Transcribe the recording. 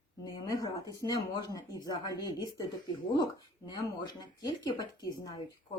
Ними гратись не можна і взагалі лізти до пігулок не можна, тільки батьки знають, коли.